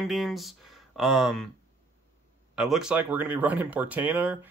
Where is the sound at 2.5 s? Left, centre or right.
Centre.